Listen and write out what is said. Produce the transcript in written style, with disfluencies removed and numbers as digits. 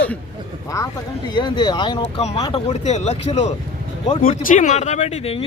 పాత కంటే ఏంది, ఆయన ఒక్క మాట కొడితే లక్షలు కోట్లు. కుర్చీ మడతపెట్టి.